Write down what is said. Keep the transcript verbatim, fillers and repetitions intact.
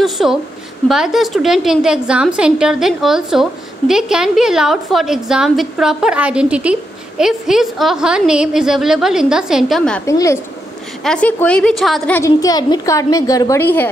To show by the student in the exam center, then also they can be allowed for exam with proper identity if his or her name is available in the center mapping list. ऐसे कोई भी छात्र हैं जिनके admit card में गड़बड़ी है।